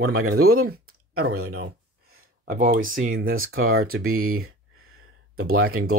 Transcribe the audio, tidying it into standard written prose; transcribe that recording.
What am I going to do with them? I don't really know. I've always seen this car to be the black and gold.